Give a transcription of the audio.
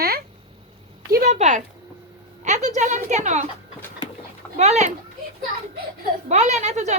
হ্যাঁ, কি ব্যাপার, এত জ্বালান কেন? বলেন বলেন, এত।